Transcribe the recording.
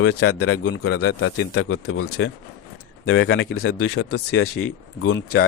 4 দ্বারা গুণ করা যায় তা চিন্তা করতে বলছে। দেখো এখানে কি লিখছে 286 গুণ 4।